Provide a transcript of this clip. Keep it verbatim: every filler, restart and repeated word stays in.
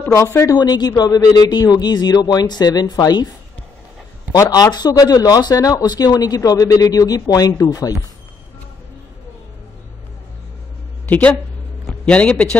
Profit होने की probability होगी zero point seven five और आठ सौ का जो लॉस है ना उसके होने की प्रोबेबिलिटी होगी point two five. ठीक है, यानी कि पिछले।